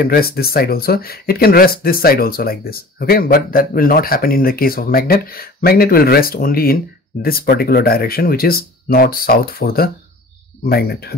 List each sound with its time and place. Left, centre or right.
0.0 s speech: left